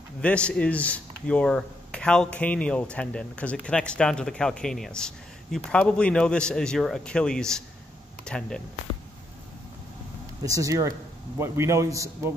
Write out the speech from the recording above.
This is your calcaneal tendon because it connects down to the calcaneus. You probably know this as your Achilles tendon. This is your what we know is what